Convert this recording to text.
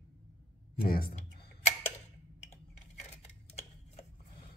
Y ya está.